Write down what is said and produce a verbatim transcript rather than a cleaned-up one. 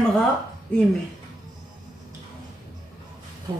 Aimera aimer. Pour